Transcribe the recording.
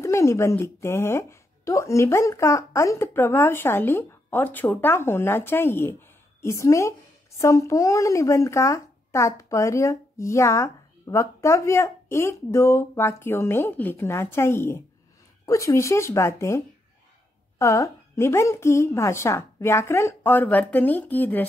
में निबंध लिखते हैं तो निबंध का अंत प्रभावशाली और छोटा होना चाहिए। इसमें संपूर्ण निबंध का तात्पर्य या वक्तव्य एक दो वाक्यों में लिखना चाहिए। कुछ विशेष बातें। अ, निबंध की भाषा व्याकरण और वर्तनी की दृष्टि।